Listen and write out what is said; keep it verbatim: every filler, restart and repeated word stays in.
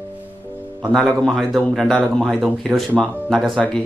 ഒന്നാം ലോക മഹായുദ്ധവും രണ്ടാം ലോക മഹായുദ്ധവും ഹിരോഷിമ, നാഗസാക്കി.